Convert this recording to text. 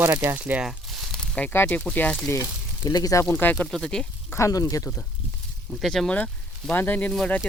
पराठे असल्या, काही काटे कुटे असले की लगेच आपण काय करतो तर ते खांदून घेत होतं. मग त्याच्यामुळं बांधा निर्मळ राहते.